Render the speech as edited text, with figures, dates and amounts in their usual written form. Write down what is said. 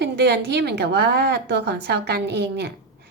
เป็นเดือนที่เหมือนกับว่าตัวของชาวกันเองเนี่ย